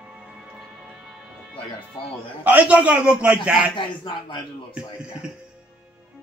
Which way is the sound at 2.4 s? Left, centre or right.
Right.